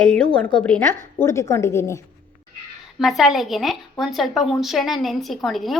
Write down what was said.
ಎಳ್ಳು, ಒಣಕೊಬ್ಬರಿನ ಹುರಿದುಕೊಂಡಿದ್ದೀನಿ. ಮಸಾಲೆಗೆ ಒಂದು ಸ್ವಲ್ಪ ಹುಣಸೆಹಣ್ಣು ನೆನೆಸಿಕೊಂಡಿದ್ದೀನಿ.